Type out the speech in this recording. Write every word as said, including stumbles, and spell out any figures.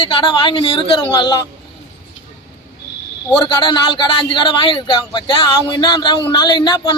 கடை வாங்கின்னு இருக்கிறவங்க எல்லாம் ஒரு கடை, நாலு கடை, அஞ்சு கடை வாங்கி இருக்காங்க. பத்தியா, அவங்க என்னன்றாங்க, உன்னால என்ன பண்ண?